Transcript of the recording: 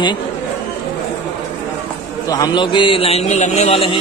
हैं। तो हम लोग भी लाइन में लगने वाले हैं।